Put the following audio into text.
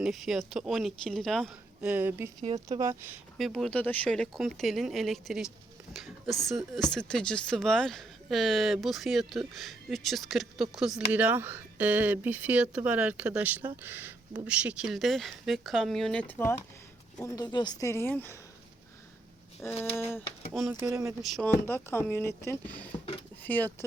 Fiyatı 12 lira bir fiyatı var. Ve burada da şöyle Kumtel'in elektrik ısıtıcısı var. Bu fiyatı 349 lira bir fiyatı var arkadaşlar. Bu şekilde ve kamyonet var. Onu da göstereyim. Onu göremedim şu anda kamyonetin fiyatı.